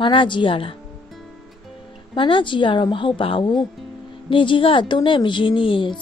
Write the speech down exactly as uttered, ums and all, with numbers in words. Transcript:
မာနကြီးရလား။မာနကြီးရတော့မဟုတ်ပါဘူး။နေကြီးကသူနဲ့မရင်းနှီးရင်